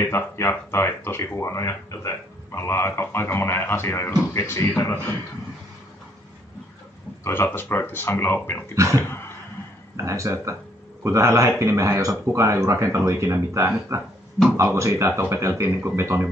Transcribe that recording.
Ja tai tosi huonoja, joten me ollaan aika moneen asiaan jouduttu keksiä itse ratkaisuja. Toisaalta tässä projektissa on kyllä oppinutkin paljon. Näin se, että kun tähän lähdettiin, niin mehän ei osattu, kukaan ei ollut rakentanut ikinä mitään, että alkoi siitä, että opeteltiin niin betonin.